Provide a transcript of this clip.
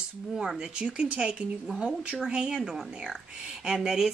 Warm that you can take and you can hold your hand on there, and that